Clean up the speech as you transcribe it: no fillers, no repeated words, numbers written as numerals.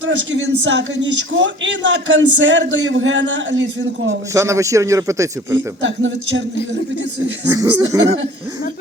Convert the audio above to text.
Трошки вінца, коньячку і на концерт до Євгена Літвінковича. Ще на вечірню репетицію перед тим. Так, на вечірню репетицію, звісно.